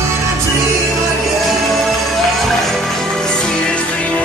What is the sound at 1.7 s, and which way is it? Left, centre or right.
Music, centre.